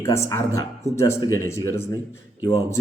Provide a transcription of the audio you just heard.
एकास अर्धा, खूप जास्त घेण्याची गरज नाही. किंवा.